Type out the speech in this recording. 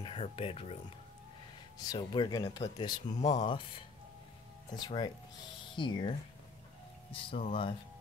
Her bedroom. So we're gonna put this moth that's right here. It's still alive.